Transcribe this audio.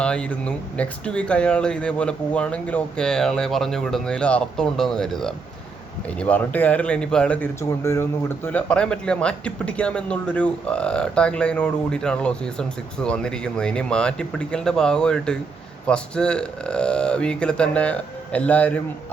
ആയിരുന്നു. Next week അയാൾ ഇതേപോലെ പോവുകയാണെങ്കിൽ ഓക്കെ, അയാളെ പറഞ്ഞു വിടുന്നതിൽ അർത്ഥമുണ്ടെന്ന് കരുതാം. ഇനി പറഞ്ഞിട്ട് കാര്യമില്ല, ഇനിയിപ്പോൾ അയാളെ തിരിച്ചു കൊണ്ടുവരുമെന്ന് വിടത്തൂല, പറയാൻ പറ്റില്ല. മാറ്റിപ്പിടിക്കാമെന്നുള്ളൊരു ടാഗ് ലൈനോട് കൂടിയിട്ടാണല്ലോ സീസൺ 6 വന്നിരിക്കുന്നത്. ഇനി മാറ്റിപ്പിടിക്കലിന്റെ ഭാഗമായിട്ട് ഫസ്റ്റ് വീക്കിൽ തന്നെ എല്ലാവരും.